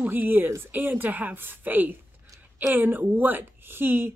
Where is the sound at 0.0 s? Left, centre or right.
Right.